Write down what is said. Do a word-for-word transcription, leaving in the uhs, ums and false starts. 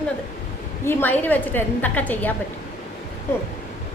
ഈ മയിര് വെച്ചിട്ട് എന്തൊക്കെ ചെയ്യാൻ പറ്റും? ഉം.